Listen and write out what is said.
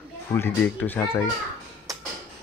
ফুলটি দিয়ে একটু সাজাই।